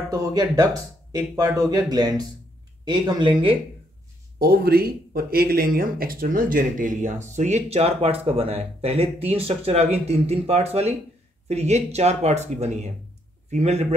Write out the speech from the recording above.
तो हो गया डक्ट्स, एक पार्ट हो गया ग्लैंड्स, एक हम लेंगे ओवरी और एक लेंगे हम एक्सटर्नल जेनिटेलिया। सो ये चार पार्ट्स का बना है। पहले तीन स्ट्रक्चर आ गई तीन तीन पार्ट्स वाली, फिर ये चार पार्ट्स की बनी है। फीमेल।